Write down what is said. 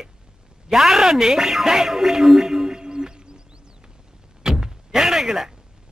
யாரா நீ? ஏடங்கள.